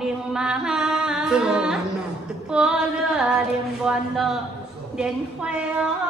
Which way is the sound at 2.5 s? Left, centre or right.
Centre.